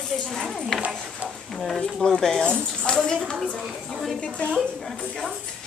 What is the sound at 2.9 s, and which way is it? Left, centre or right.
Speech, centre.